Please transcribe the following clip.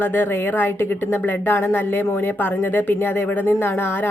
അത് റെയറായിട്ട് കിട്ടുന്ന ബ്ലഡാണെന്നല്ലേ മോനെ പറഞ്ഞത്, പിന്നെ അത് എവിടെ നിന്നാണ്, ആരാണ്?